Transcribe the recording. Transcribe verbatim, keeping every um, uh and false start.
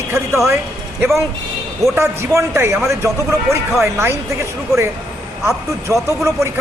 পরীক্ষা দিতে হয় এবং গোটা জীবনটাই আমাদের যতগুলো পরীক্ষা হয়, নাইন থেকে শুরু করে আপ টু যতগুলো পরীক্ষা।